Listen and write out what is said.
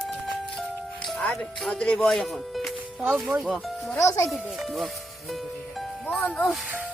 আরে, তাড়াতাড়ি বয় এখন। চল বই। বহ। মোরেও সাইডে দে। বয়। বল।